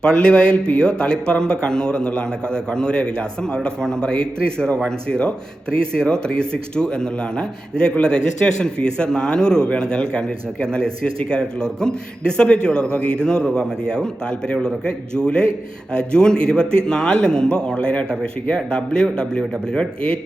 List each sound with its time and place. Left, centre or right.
0.0 s a man's voice: centre